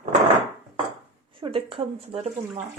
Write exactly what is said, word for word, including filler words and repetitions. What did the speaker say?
Şuradaki kalıntıları bununla.